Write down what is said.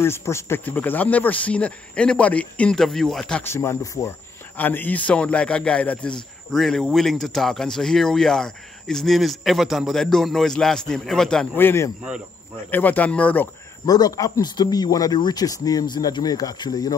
His perspective, because I've never seen anybody interview a taximan before, and he sounds like a guy that is really willing to talk. And so here we are. His name is Everton, but I don't know his last name. Everton, what's your name? Murdoch. Everton Murdoch. Murdoch happens to be one of the richest names in Jamaica, actually.